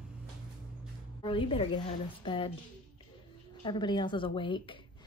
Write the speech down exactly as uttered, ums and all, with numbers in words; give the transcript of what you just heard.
Girl, you better get out of this bed. Everybody else is awake.